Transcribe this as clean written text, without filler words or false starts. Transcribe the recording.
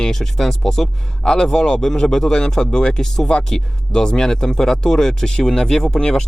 Zmniejszyć w ten sposób, ale wolałbym, żeby tutaj na przykład były jakieś suwaki do zmiany temperatury czy siły nawiewu, ponieważ